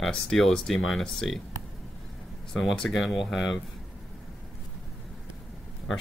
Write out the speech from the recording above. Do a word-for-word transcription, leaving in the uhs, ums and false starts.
Uh, steel is D minus C. So then once again we'll have our